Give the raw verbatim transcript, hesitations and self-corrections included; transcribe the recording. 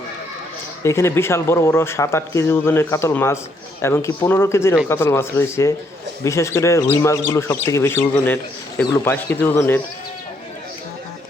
এখানে বিশাল বড় বড় সাত আট কেজি ওজনের কাতল মাছ এবং কি পনেরো কেজিরও কাতল মাছ রয়েছে। বিশেষ করে রুই মাছগুলো সব থেকে বেশি ওজনের, এগুলো বাইশ কেজি ওজনের।